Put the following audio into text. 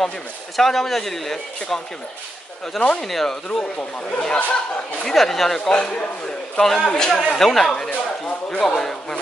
ဖြစ်မယ်။တခြားအကြောင်းပြချက်တွေလည်းဖြစ်ကောင်းဖြစ်မယ်။အဲ့တော့ကျွန်တော်အနေနဲ့ကတော့သူတို့အပေါ်မှာအမြင်ကသိသာထင်ရှားတဲ့ကောင်းပြောင်းလဲမှုတွေကျွန်တော်မလုပ်နိုင်မဲနဲ့ဒီရွေးကောက်ပွဲဝင်